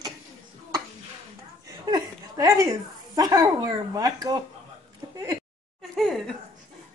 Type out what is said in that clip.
That is sour, Michael.